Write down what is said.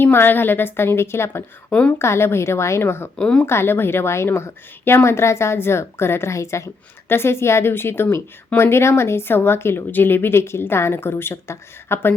ही माळ घालत असताना देखील आपण ओम कालभैरवाय नमः, ओम कालभैरवाय नमः या मंत्राचा जप करत राहायचा आहे. तसेच या दिवशी तुम्ही मंदिरामध्ये 1.25 किलो जिलेबी देखील दान करू शकता. आपण.